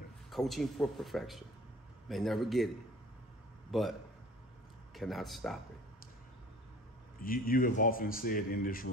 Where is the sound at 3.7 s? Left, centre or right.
Centre.